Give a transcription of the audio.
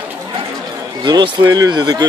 Взрослые люди такой.